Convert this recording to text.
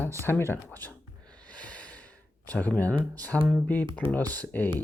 3이라는 거죠. 자, 그러면 3b 플러스 a.